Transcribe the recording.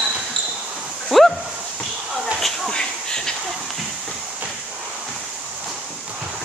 Whoop! Oh, that's hard.